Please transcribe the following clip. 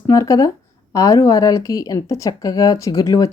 చూస్తున్నారు కదా, 6 వారాలకి ఎంత చక్కగా చిగుర్లు.